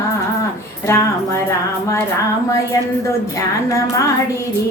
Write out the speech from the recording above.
ರಾಮ ರಾಮ ರಾಮ ಎಂದು ಧ್ಯಾನ ಮಾಡಿರಿ.